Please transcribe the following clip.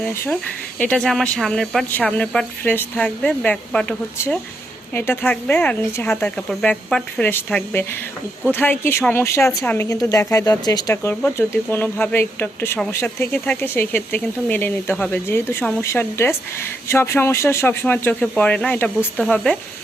এটা যে আমার সামনের পার্ট ফ্রেশ থাকবে, ব্যাক পার্টও হচ্ছে এটা থাকবে, আর নিচে হাতার কাপড়, back part fresh থাকবে। কোথায় কি সমস্যা আছে আমি কিন্তু দেখাই দেওয়ার চেষ্টা করব। যদি কোনোভাবে একটু একটু সমস্যা থেকে থাকে সেই ক্ষেত্রে কিন্তু মেনে নিতে হবে, যেহেতু সমস্যার ড্রেস, সব সমস্যা সব সময় চোখে পড়ে না, এটা বুঝতে হবে।